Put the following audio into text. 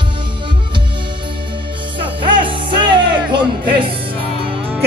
Sapesse, contessa, che